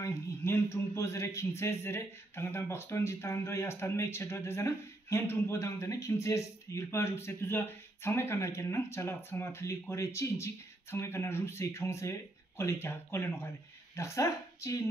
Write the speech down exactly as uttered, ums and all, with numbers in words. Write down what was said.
ཉན ཀྲུང པོ ཟེར ཁྱིམ མཚེས ཟེར དང དང བག སྟོན གྱི ཏང འགྲོ ཡ སྟན མེད ཆེ འགྲོ དེ ཟེར ན ཉན ཀྲུང པོ དང དེ ནས ཁྱིམ མཚེས ཡུལ པ རུབ སེ དུ ཟ ཚང མའི ཀ ན ཀྱེར ནང ཅ ལག ཚང མ ཐ ལི ཀོ རེ ཅི ཡིན ཅིག ཚང མའི ཀ ན རུབ སེ ཁྱོང སེ ཀོ ལེ ཀྱ ཀོ ལེ ནོ ག ལེ དག ས ཅི།